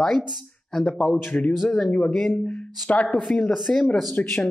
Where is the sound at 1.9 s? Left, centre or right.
Centre.